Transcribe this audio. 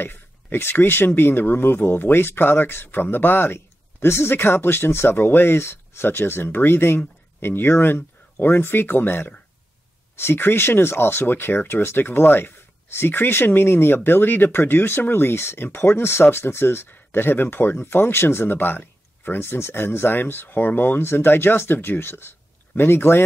Excretion being the removal of waste products from the body. This is accomplished in several ways, such as in breathing, in urine, or in fecal matter. Secretion is also a characteristic of life. Secretion meaning the ability to produce and release important substances that have important functions in the body. For instance, enzymes, hormones, and digestive juices. Many glands